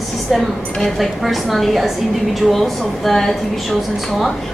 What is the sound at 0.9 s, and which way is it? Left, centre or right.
A woman's voice, centre.